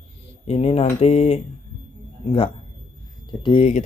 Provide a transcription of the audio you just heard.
Ini nanti enggak. Jadi kita